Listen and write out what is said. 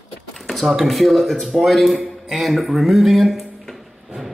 So I can feel it, it's biting and removing it.